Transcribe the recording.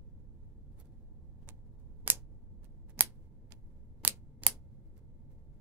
(no speech)